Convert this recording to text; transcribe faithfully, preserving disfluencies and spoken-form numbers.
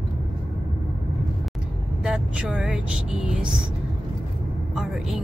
That church is our.